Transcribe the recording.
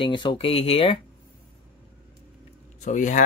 Is okay here. So we